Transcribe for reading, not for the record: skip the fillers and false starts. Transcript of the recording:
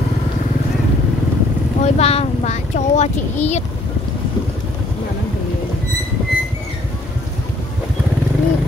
អូយបាចូលជីអៀត អាហ្នឹងទៅ។